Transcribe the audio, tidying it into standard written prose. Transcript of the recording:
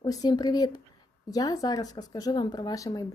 Усім привіт! Я зараз розкажу вам про ваше майбутнє.